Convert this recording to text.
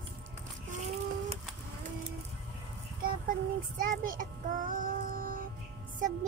Kapag nagsabi ako, sabi.